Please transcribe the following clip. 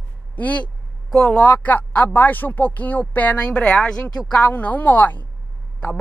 E coloca, abaixa um pouquinho o pé na embreagem que o carro não morre. Tá bom?